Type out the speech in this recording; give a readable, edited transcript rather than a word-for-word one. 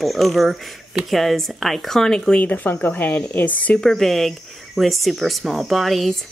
Over because iconically the Funco head is super big with super small bodies.